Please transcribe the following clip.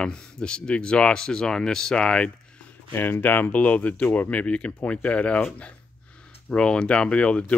The exhaust is on this side and down below the door. Maybe you can point that out. Rolling down below the door.